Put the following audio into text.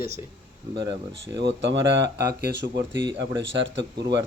જશે. બરાબર છે. એવો તમારા આ કેસ ઉપરથી આપણે સાર્થક પુરવાર.